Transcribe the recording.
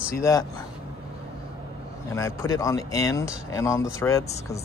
See that? And I put it on the end and on the threads because